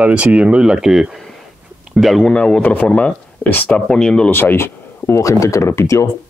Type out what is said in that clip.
Decidiendo y la que de alguna u otra forma está poniéndolos ahí. Hubo gente que repitió.